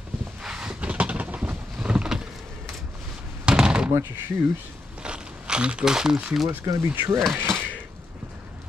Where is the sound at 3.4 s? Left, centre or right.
Right.